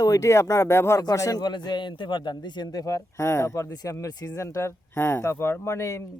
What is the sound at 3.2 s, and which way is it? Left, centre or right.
Speech, left.